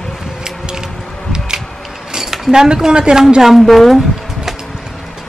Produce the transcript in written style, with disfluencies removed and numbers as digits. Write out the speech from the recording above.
Ang dami kong natirang jumbo.